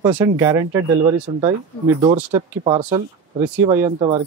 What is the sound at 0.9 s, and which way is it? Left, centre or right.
Speech, right.